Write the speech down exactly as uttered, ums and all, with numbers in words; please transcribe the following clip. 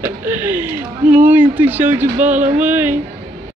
Muito show de bola, mãe.